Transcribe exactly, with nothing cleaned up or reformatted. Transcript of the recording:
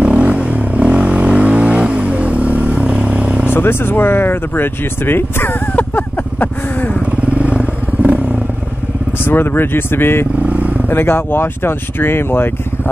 So this is where the bridge used to be. This is where the bridge used to be, and it got washed downstream like,